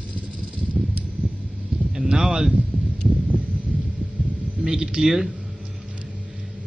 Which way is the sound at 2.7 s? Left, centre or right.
Right.